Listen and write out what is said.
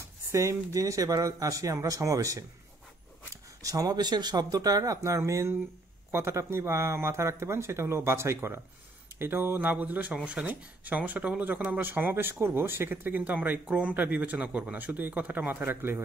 Same জিনিস। এবার আসি আমরা সমাবেশে। সমাবেশের শব্দটার আপনার মেন কথাটা আপনি মাথায় রাখতে পারেন, সেটা হলো বাছাই করা। এটাও না বুঝলে সমস্যা নেই। সমস্যাটা হলো যখন আমরা সমাবেশ করব সেক্ষেত্রে কিন্তু আমরা এই ক্রমটা বিবেচনা করব না, শুধু এই কথাটা মাথায় রাখলেই হয়ে।